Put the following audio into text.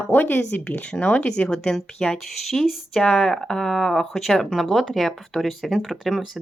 Одязі більше, на одязі годин 5-6, хоча на блотері, я повторюся, він протримався.